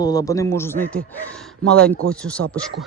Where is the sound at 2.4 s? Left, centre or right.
Right.